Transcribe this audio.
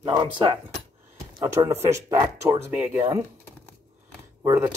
Now I'm set. I'll turn the fish back towards me again, where the